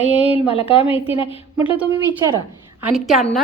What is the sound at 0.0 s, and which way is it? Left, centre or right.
A woman's voice, left.